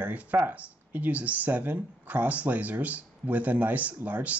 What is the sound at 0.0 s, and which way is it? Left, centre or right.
Speech, right.